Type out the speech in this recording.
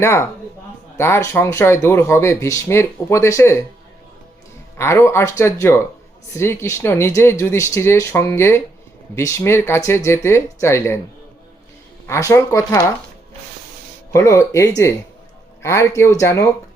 না তার সংশয় দূর হবে ভীষ্মের উপদেশে? আরও আশ্চর্য, শ্রীকৃষ্ণ নিজেই যুধিষ্ঠিরের সঙ্গে ভীষ্মের কাছে যেতে চাইলেন। আসল কথা হলো এই যে, আর কেউ জানুক।